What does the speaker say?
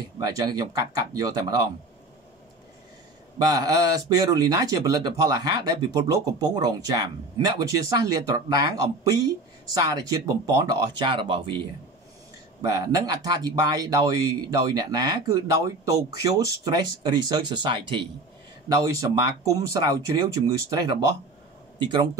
បាទអញ្ចឹងខ្ញុំកាត់យកតែម្ដង។ បាទ Spirulina ជាផលិតផលអាហារដែលពិភពលោកកំពុងរងចាំ។ អ្នកវិទ្យាសាស្ត្រលាតត្រដាងអំពីសារជាតិបំប៉នដ៏អស្ចារ្យរបស់វា។ បាទ នឹងអត្ថាធិប្បាយដោយអ្នកណា គឺដោយ Tokyo Stress Research Society ដោយសមាគមស្រាវជ្រាវជំងឺ stress របស់ទីក្រុង។